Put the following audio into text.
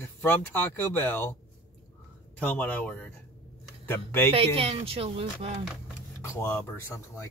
From Taco Bell. Tell them what I ordered. The bacon chalupa club or something like